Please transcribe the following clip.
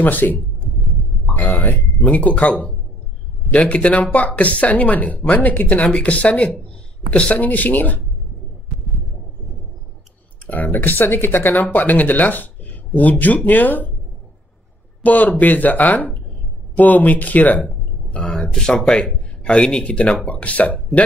Masing-masing. Mengikut kaum. Dan kita nampak kesannya mana? Mana kita nak ambil kesan dia? Kesannya di sinilah. Dan kesannya kita akan nampak dengan jelas wujudnya perbezaan pemikiran. Itu sampai hari ini kita nampak kesan. Dan